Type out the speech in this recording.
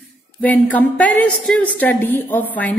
When comparative study of